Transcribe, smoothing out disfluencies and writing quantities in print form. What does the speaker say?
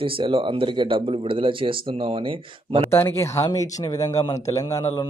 స్థాయిలో అందరికీ డబ్బులు విడుదల చేస్తున్నామని మొత్తానికి హామీ ఇచ్చిన విధంగా మన తెలంగాణలో.